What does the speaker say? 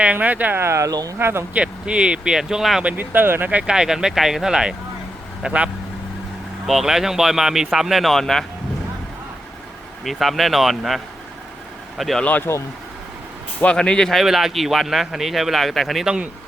งนะจะหลง 527 ที่เปลี่ยนช่วงล่างเป็นวิกเตอร์นะใกล้ๆกันไม่ไกลกันเท่าไหร่ นะครับ บอกแล้วช่างบอยมามีซ้ำแน่นอนนะ มีซ้ำแน่นอนนะ แล้วเดี๋ยวรอชม ว่าคันนี้จะใช้เวลากี่วันนะคันนี้ใช้เวลาแต่คันนี้ต้อง